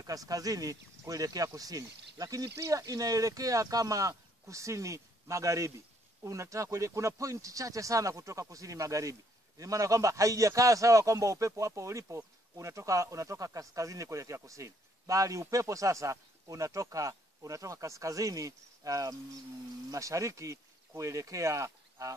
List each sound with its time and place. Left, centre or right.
0.0 s speech: right